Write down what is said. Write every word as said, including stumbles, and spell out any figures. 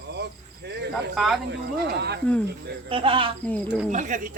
จับขายังอยู่มือ อืม นี่ลุง มันก็สิ